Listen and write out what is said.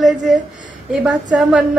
যে এই বাচ্চা আমার না।